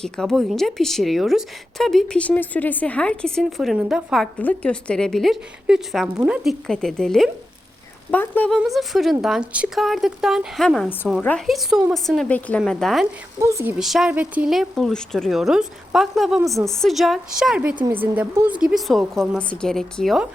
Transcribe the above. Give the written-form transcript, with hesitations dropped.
Dakika boyunca pişiriyoruz. Tabii pişme süresi herkesin fırınında farklılık gösterebilir. Lütfen buna dikkat edelim. Baklavamızı fırından çıkardıktan hemen sonra hiç soğumasını beklemeden buz gibi şerbetiyle buluşturuyoruz. Baklavamızın sıcak, şerbetimizin de buz gibi soğuk olması gerekiyor.